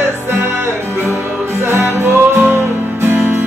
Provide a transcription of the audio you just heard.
And crows and war.